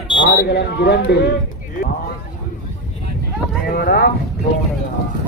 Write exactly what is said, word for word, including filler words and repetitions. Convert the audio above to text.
ஆடுகளம் இரண்டில். Favour of.